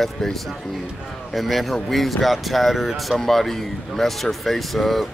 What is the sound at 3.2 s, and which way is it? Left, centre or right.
Speech, centre.